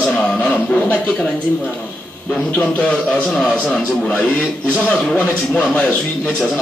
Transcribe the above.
Na mbongo. Bateka banzembo na bango. Donc moto na moto aza na nzembo na ye. Eza kaka kilokwa neti mwana mai azwi neti aza.